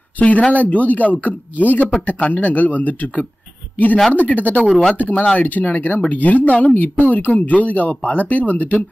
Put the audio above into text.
So இதனால ஜோதிகாவுக்கு ஏகப்பட்ட கண்டனங்கள் வந்துட்டு இருக்கு. இது நடந்து கிட்டத்தட்ட ஒரு வாரத்துக்கு மேலே ஆயிடுச்சுன்னு நினைக்கிறேன். பட் இருந்தாலும் இப்போ வரைக்கும் ஜோதிகாவை பல பேர் வந்துட்டு